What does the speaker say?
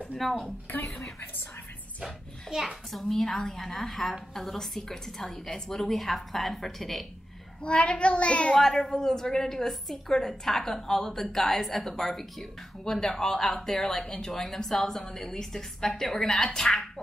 No. Come here, come here. We have to tell our friends to see. Yeah. So me and Aliana have a little secret to tell you guys. What do we have planned for today? Water balloons. Water balloons. We're gonna do a secret attack on all of the guys at the barbecue. When they're all out there like enjoying themselves and when they least expect it, we're gonna attack.